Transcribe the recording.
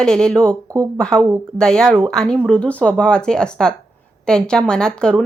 लोक खूप भावूक, दयाळू आणि मृदू स्वभावाचे असतात. त्यांच्या मनात करुणा.